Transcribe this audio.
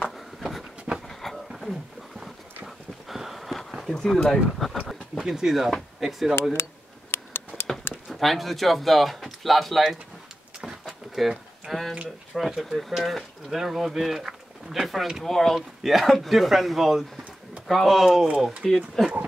You can see the light. You can see the exit over there. Time to switch off the flashlight. Okay. And try to prepare. There will be different world. Yeah, different world. Colors, Oh. Heat.